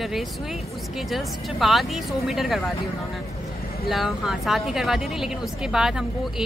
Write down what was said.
Race हुई, उसके just बाद ही 100 मीटर करवा दी उन्होंने। हाँ, साथ ही करवा दी थी, लेकिन उसके बाद हमको।